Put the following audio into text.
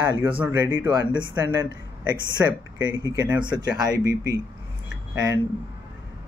He was not ready to understand and accept he can have such a high BP. And